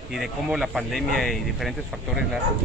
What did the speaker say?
Y de cómo la pandemia y diferentes factores.